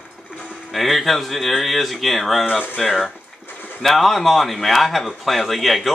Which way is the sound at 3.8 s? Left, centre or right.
Centre.